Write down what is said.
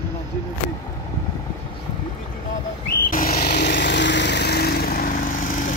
(no speech)